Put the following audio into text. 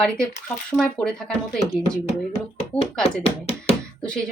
বাড়িতে সবসময় পরে থাকার মতো এই গেঞ্জিগুলো, এগুলো খুব কাজে দেবে। তো সেই।